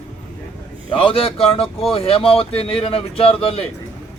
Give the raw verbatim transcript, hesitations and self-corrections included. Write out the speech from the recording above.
ಯಾವುದೇ ಕಾರಣಕ್ಕೂ ಹೇಮಾವತಿ ನೀರಿನ ವಿಚಾರದಲ್ಲಿ.